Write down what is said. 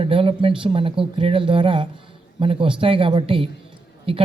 Developments మనకు క్రీడల ద్వారా మనకు వస్తాయి కాబట్టి ఇక్కడ.